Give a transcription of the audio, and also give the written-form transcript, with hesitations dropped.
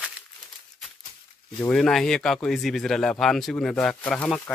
Jiguni nahi ekka ekka iji bijirele pan, sigune do ekkere hamakkai.